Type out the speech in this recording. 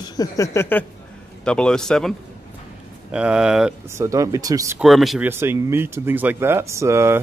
007. So don't be too squirmish if you're seeing meat and things like that. So